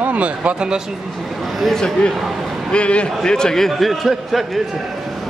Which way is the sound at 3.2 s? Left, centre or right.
Centre.